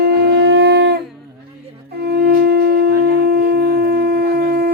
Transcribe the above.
Hare Hare. Hare Krishna Hare Krishna.